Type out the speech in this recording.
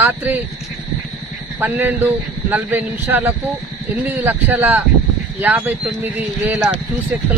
రాత్రి 12:40 నిమిషాలకు 8,59,000 క్యూసెక్కుల.